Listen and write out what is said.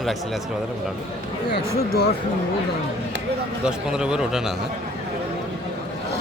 রাখছিলেন আজকে বাজারে মোটামুটি? 110-15 দাম। 10-15 করে ওঠে না, হ্যাঁ।